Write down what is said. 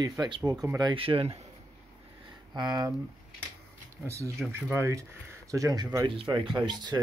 Flexible accommodation. This is Junction Road. So Junction Road is very close to